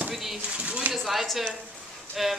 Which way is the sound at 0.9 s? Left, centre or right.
Centre.